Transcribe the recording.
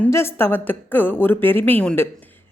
பஞ்சஸ்தவத்துக்கு ஒரு பெருமை உண்டு.